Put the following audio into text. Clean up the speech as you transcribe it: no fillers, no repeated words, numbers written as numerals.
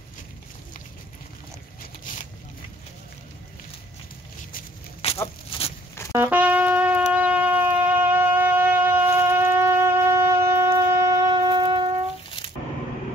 Up.